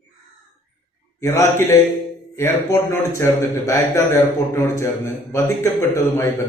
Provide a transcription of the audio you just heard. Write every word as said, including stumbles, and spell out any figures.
ഇറാഖിലെ എയർപോർട്ടിനോട് ചേർന്നിട്ട്, ബാഗ്ദാദ് എയർപോർട്ടിനോട് ചേർന്ന് വധിക്കപ്പെട്ടതുമായി.